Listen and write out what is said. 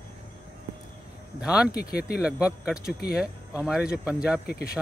धान की खेती लगभग कट चुकी है। हमारे जो पंजाब के किसान।